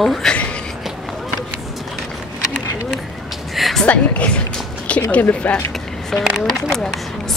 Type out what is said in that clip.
Psych. Can't get it back. So we're going to the restaurant.